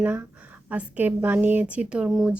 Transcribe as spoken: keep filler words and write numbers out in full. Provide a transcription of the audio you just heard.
না। আজকে বানিয়েছি তরমুজ।